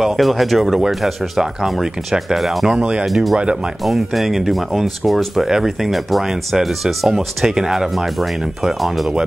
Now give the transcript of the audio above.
Well, it'll head you over to weartesters.com where you can check that out. Normally I do write up my own thing and do my own scores, but everything that Brian said is just almost taken out of my brain and put onto the